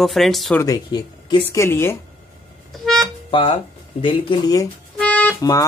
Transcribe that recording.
तो फ्रेंड्स सुर देखिए, किसके लिए? पा दिल के लिए, मा।